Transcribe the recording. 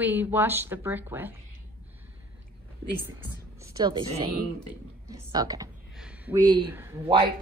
We wash the brick with? These things. Still these same thing. Yes. Okay. We wipe.